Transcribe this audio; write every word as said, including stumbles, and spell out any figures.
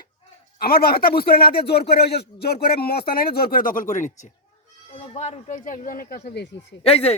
আমার বাপেরটা বুঝ করে না দিয়ে জোর করে ওই যে জোর করে মস্তান এনে জোর করে দখল করে নিচ্ছে। এই যে।